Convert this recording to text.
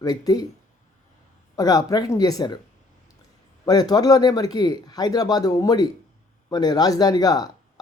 వ్యక్తి ఒక ప్రకటన చేశారు. మరి త్వరలోనే మనకి హైదరాబాద్ ఉమ్మడి మన రాజధానిగా.